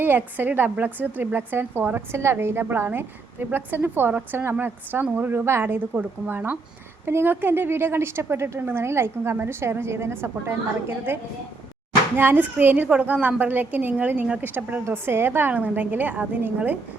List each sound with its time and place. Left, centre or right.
0.0 s a woman's voice: right